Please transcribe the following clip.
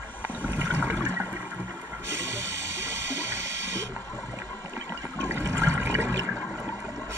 (no speech)